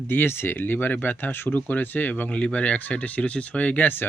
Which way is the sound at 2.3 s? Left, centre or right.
Left.